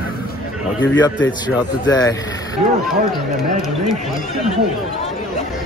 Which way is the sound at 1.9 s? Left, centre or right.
Centre.